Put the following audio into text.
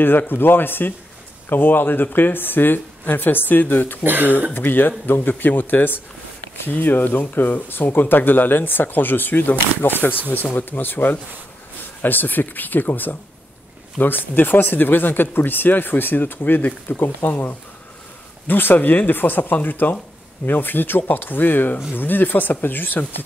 Les accoudoirs ici, quand vous regardez de près, c'est infesté de trous de vrillettes, donc de piémotès, qui sont au contact de la laine, s'accrochent dessus, donc lorsqu'elle se met son vêtement sur elle, elle se fait piquer comme ça. Donc des fois, c'est des vraies enquêtes policières, il faut essayer de trouver, de comprendre d'où ça vient. Des fois, ça prend du temps, mais on finit toujours par trouver. Je vous dis, des fois, ça peut être juste un petit